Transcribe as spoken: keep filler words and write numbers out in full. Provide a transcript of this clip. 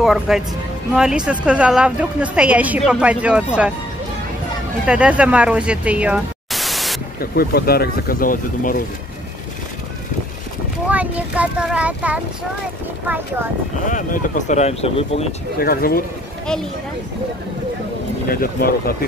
Дергать. Но Алиса сказала, а вдруг настоящий попадется. И тогда заморозит ее. Какой подарок заказала Деду Морозу? Пони, которая танцует и поет. А, ну это постараемся выполнить. Тебя как зовут? Элина. Меня Дед Мороз, а ты?